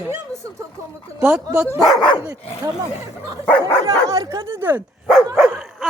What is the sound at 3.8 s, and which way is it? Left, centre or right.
Speech, right.